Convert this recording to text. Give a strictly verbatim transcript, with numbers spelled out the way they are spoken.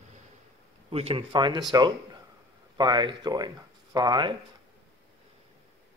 We can find this out by going five.